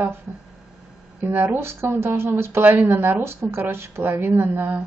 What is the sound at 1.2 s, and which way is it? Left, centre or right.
Speech, right.